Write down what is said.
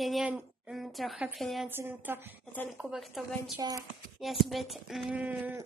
Trochę pieniędzy, no to ten kubek to będzie niezbyt.